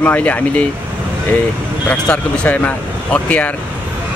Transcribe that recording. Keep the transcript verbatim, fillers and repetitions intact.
अहिले हामीले ए भ्रष्टाचारको विषयमा अख्तियार।